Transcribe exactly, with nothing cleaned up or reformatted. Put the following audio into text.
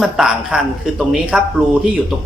มันต่างกันคือตรงนี้ครับรูที่อยู่ตรง